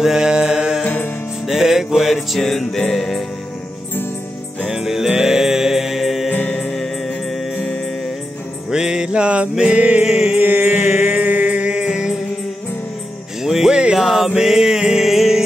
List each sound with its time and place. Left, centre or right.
0.0 s a sound: centre
0.8 s music: left
1.5 s music: centre
4.6 s music: centre
8.6 s music: centre
10.3 s music: right; by 12.2 s centre
13.4 s music: centre
13.9 s music: centre